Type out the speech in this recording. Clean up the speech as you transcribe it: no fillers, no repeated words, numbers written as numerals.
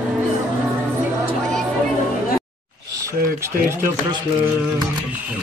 6 days till Christmas.